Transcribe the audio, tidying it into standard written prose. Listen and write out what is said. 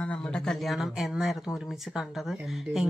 നമ്മുടെ കല്യാണം എന്നായിരുന്നു ഒരുമിച്ച് കണ്ടത്.